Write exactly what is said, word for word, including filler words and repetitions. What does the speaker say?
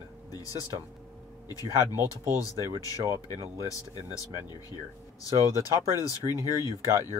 the system. If you had multiples, they would show up in a list in this menu here. So the top right of the screen here, you've got your